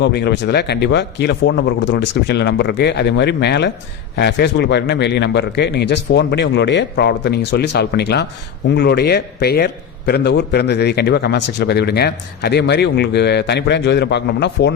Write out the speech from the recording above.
அப்படிங்கிற பட்சத்தில் கண்டிப்பாக கீழே ஃபோன் நம்பர் கொடுத்துருவோம், டிஸ்கிரிப்ஷனில் நம்பர் இருக்குது. அதே மாதிரி மேலே ஃபேஸ்புக்கில் பார்த்தீங்கன்னா மேலேயும் நம்பர் இருக்குது. நீங்கள் ஜஸ்ட் ஃபோன் பண்ணி உங்களுடைய ப்ராப்ளத்தை நீங்கள் சொல்லி சால்வ் பண்ணிக்கலாம். உங்களுடைய பெயர், பிறந்த ஊர், பிறந்த தேதி கண்டிப்பாக கமெண்ட் செக்ஷனில் பதிவிடுங்க. அதே மாதிரி உங்களுக்கு தனிப்படையான ஜோதிடம் பார்க்கணும் அப்படின்னா ஃபோன்